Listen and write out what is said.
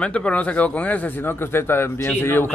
Pero no se quedó con ese, sino que usted también siguió buscando.